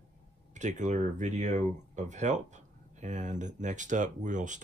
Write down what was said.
particular video of help. And next up, we'll